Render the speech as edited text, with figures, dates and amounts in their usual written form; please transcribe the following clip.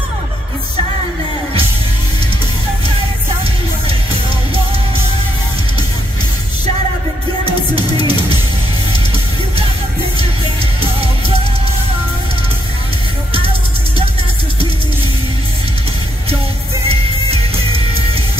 In silence. Don't try to tell me what you want. Shut up and give it to me. You got the picture, get along. No, I will be your masterpiece. Don't feed me.